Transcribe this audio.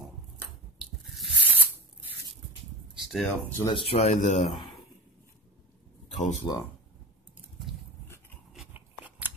Stale. So let's try the coleslaw.